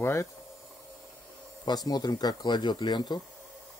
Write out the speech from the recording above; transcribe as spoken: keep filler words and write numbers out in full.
Посмотрим, как кладет ленту.